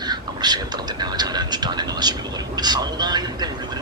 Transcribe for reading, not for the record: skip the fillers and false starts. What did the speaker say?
നമ്മുടെ ക്ഷേത്രത്തിന്റെ ആചാരാനുഷ്ഠാനങ്ങൾ നശിപ്പിക്കുന്ന ഒരു സമുദായത്തെ മുഴുവനും.